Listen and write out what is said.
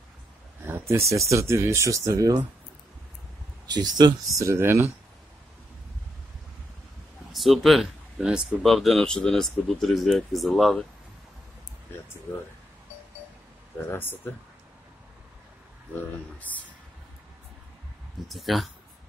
А те сестрата ви што оставила? Чисто, средено. Супер! Денеска убав денот, што денеска од утре изгледа ќе залаве. Ете горе. Терасата. Добро нас. И така.